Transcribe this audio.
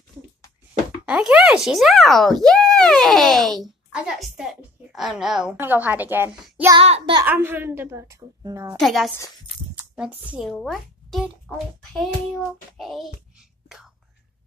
Okay, she's out. Yay! I got stuck in here. Oh no. I'm gonna go hide again. Yeah, but I'm hiding the bottom. No. Okay, guys. Let's see. Where did Opay go?